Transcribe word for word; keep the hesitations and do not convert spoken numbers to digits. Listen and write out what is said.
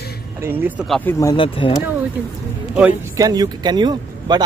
अरे इंग्लिश तो काफ़ी मेहनत है यार। No, we can. Oh, can you can you but.